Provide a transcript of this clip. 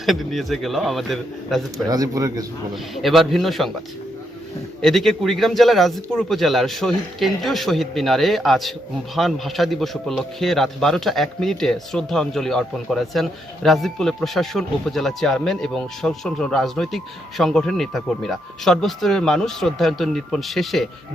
নিয়ে গেল আমাদের রাজীবপুরে। রাজীবপুরের কিছু বলেন। এবার ভিন্ন সংবাদ। এদিকে কুড়িগ্রাম জেলার রাজীবপুর উপজেলার কেন্দ্রীয় শহীদ মিনারে আজ মহান ভাষা দিবস উপলক্ষে রাত 12টা 1 মিনিটে শ্রদ্ধাঞ্জলি অর্পণ করেছেন রাজীবপুরের প্রশাসন, উপজেলা চেয়ারম্যান এবং রাজনৈতিক সংগঠনের নেতাকর্মীরা। সর্বস্তরের মানুষ শ্রদ্ধাঞ্জলি নির্পণ শেষে।